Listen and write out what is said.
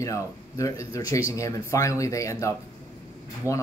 You know, they're chasing him, and finally they end up one.